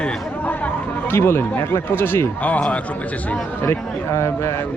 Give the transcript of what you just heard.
কি বলেন, 1,85,000? হ্যাঁ, 185। এটা।